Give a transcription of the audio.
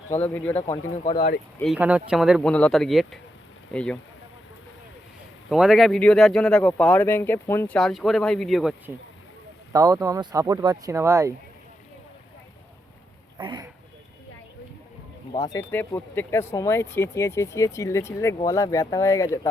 চলো ভিডিওটা কন্টিনিউ করো। আর এইখানে হচ্ছে আমাদের বনলতার গেট। এই যে তোমাদেরকে ভিডিও দেওয়ার জন্য দেখো পাওয়ার ব্যাংকে ফোন চার্জ করে ভাই ভিডিও করছি, তাও তো আমরা সাপোর্ট পাচ্ছি না ভাই। বাসেতে প্রত্যেকটা সময় চেঁচিয়ে চেঁচিয়ে চিল্লে চিল্লে গলা ব্যথা হয়ে গেছে।